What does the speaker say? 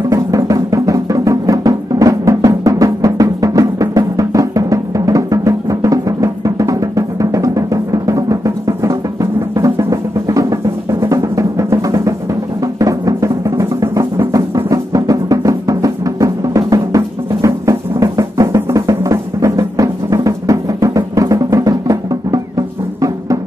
(no speech)